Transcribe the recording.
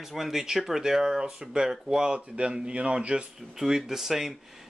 When they cheaper, they are also better quality than, you know, just to eat the same.